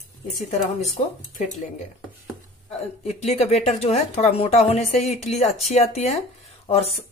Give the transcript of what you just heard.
इसी तरह हम इसको फेंट लेंगे। इडली का बेटर जो है थोड़ा मोटा होने से ही इडली अच्छी आती है और।